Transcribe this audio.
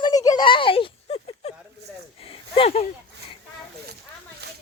மணிக்கடை.